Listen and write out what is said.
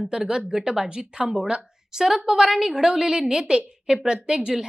अंतर्गत गटबाजी थांबवणं. शरद पवारांनी घडवलेले नेते हे प्रत्येक जिल्ह्यात.